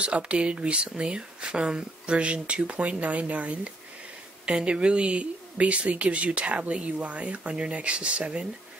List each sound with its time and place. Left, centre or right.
0.0 s speech: right